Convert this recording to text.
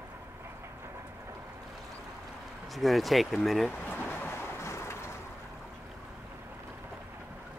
It's going to take a minute.